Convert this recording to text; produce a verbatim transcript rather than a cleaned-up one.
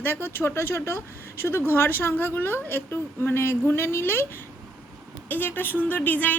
দেখো ছোট ছোট শুধু ঘর সংখ্যাগুলো একটু মানে গুনে নিলেই এই যে একটা সুন্দর ডিজাইন।